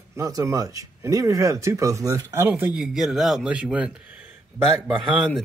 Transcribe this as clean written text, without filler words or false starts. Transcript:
not so much. And even if you had a two-post lift, I don't think you could get it out unless you went back behind the